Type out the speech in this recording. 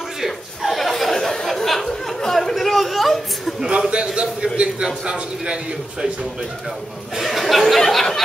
Gezicht. Oh, ik ben helemaal rood. Maar dat betreft denk ik dat trouwens iedereen hier op het feest wel een beetje koud man.